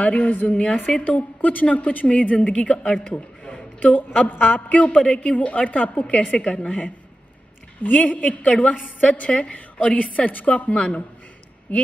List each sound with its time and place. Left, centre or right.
0.0 s a woman's voice: left
4.9 s a woman's voice: left
5.3 s a woman's voice: left
7.8 s a woman's voice: left